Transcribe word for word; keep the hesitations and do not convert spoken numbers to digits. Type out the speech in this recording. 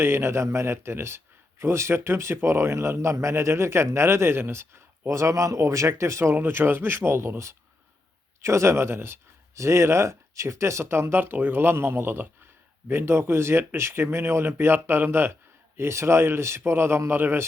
Neden men ettiniz? Rusya tüm spor oyunlarından men edilirken neredeydiniz? O zaman objektif sorunu çözmüş mü oldunuz? Çözemediniz. Zira çifte standart uygulanmamalıdır. bin dokuz yüz yetmiş iki Münih Olimpiyatlarında İsrailli spor adamları ve